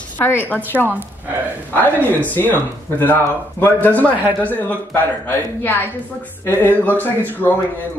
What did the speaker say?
All right, let's show them. All right. I haven't even seen them with it out. But doesn't my head, doesn't it look better, right? Yeah, it just looks... It looks like it's growing in.